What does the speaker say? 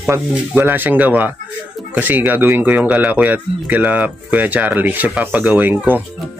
Pag wala siyang gawa, kasi gagawin ko yung kala Kuya Charlie, siya papagawin ko.